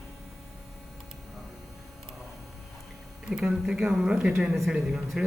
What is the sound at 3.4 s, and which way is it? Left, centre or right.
Speech, centre.